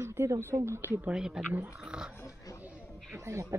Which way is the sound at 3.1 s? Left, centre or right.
Right.